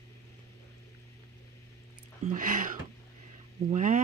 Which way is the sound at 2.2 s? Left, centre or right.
Right.